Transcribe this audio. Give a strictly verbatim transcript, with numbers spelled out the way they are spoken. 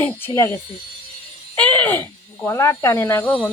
ছিলা গেছে, গলা টানে না গো।